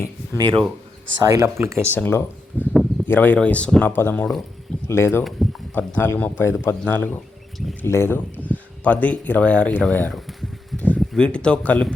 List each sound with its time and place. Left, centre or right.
0.3 s speech: centre
1.9 s speech: centre